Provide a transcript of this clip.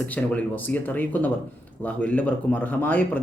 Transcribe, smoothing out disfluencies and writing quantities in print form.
സെക്ഷനുകളിൽ വസിയത്ത് അറിയിക്കുന്നവർ, അള്ളാഹു എല്ലാവർക്കും അർഹമായ.